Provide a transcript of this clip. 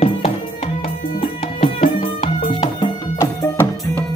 (no speech)